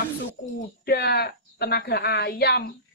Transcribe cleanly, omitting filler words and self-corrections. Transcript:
Nafsu kuda, tenaga ayam.